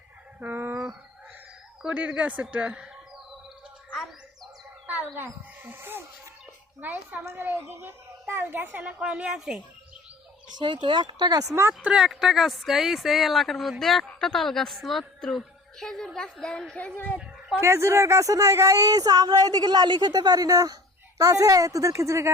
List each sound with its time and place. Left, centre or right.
0.3 s a sound: right
1.8 s speech: centre
4.9 s a woman's voice: right; by 9.6 s centre
10.6 s speech: right
11.8 s speech: centre
16.7 s speech: centre
17.6 s speech: right